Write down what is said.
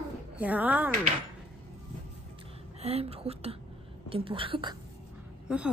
Яам. Аймар хүйтэн. Тийм бүрхэг. Муухай.